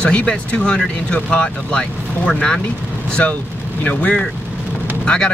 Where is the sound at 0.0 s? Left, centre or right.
Left.